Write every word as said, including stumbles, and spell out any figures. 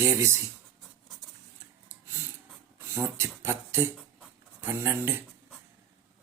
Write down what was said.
ABC நூற்றி பத்து பன்னெண்டு.